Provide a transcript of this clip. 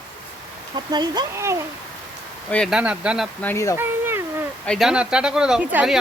হাত নাড়িয়ে দাও। ওই ডান হাত, ডান হাত নাড়িয়ে দাও। এই ডান হাত টাটা করে দাও। মারিয়া।